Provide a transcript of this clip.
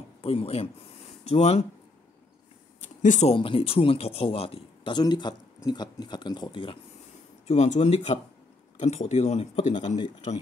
Pawimawh em. Chuan ni 12 chhung an thawk ho a ti. Tah chuan ni khat, ni khat, ni khat kan thawh tir a. Chuvang chuan ni khat kan thawh tir dawn a ni. Phawtin a kan neih atang.